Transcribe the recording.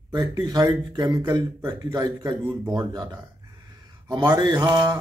Pesticide, chemical pesticide का use बहुत ज़्यादा है। हमारे यहाँ।